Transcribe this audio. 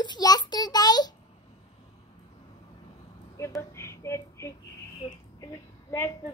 Yesterday?